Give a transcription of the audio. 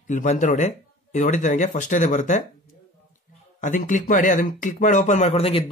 ಇಲ್ಲಿ ಬಂತು ನೋಡಿ, ಇದು ಹೊಡಿತಂಗೆ ಫಸ್ಟ್ ಇದೇ ಬರುತ್ತೆ. ಅದನ್ನ ಕ್ಲಿಕ್ ಮಾಡಿ ಓಪನ್ ಮಾಡ್ಕೊಡ್ದಂಗೆ ಇದು.